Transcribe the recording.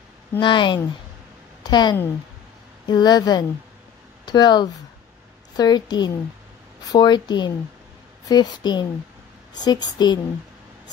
9, 10, 11, 12, 13, 14, 15, 16.